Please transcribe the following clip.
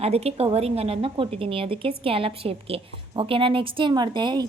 ಅದಕ್ಕೆ ಕವರಿಂಗ್ ಅನ್ನೋದನ್ನ ಕೊಟ್ಟಿದ್ದೀನಿ, ಅದಕ್ಕೆ ಸ್ಕ್ಯಾಲಪ್ ಶೇಪ್ಗೆ, ಓಕೆನಾ? ನೆಕ್ಸ್ಟ್ ಏನು ಮಾಡಿದೆ?